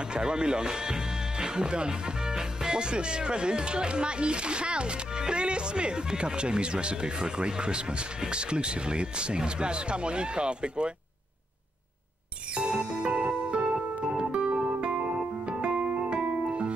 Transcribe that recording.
Okay, won't be long. All done. What's this? Prezi? I thought you might need some help. Delia Smith! Pick up Jamie's recipe for a great Christmas exclusively at Sainsbury's. Dad, come on, you carve, big boy.